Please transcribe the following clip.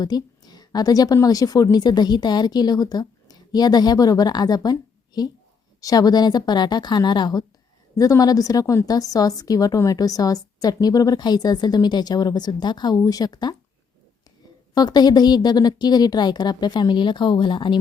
होती. आता जे आपण मगाशी फोडणीचं दही तयार केलं होतं, या दह्याबरोबर आज आपण हे साबुदाण्याचा पराठा खाणार आहोत. जर तुम्हाला दुसरा कोणता सॉस किंवा टोमॅटो सॉस चटणीबरोबर खायचं असेल, तुम्ही त्याच्याबरोबर सुद्धा खाऊ शकता. फक्त हे दही एकदा नक्की घरी ट्राय करा, आपल्या फॅमिलीला खाऊ घाला आणि.